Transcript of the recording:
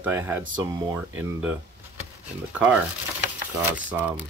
I had some more in the car because